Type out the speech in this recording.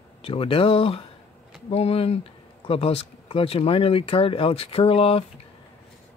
Jo Adell, Bowman, Clubhouse Collection minor league card, Alex Kirilloff.